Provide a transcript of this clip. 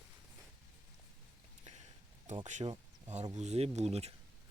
Так що гарбузи будуть.